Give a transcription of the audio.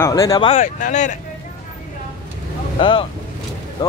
Lên nào bác ơi, lên.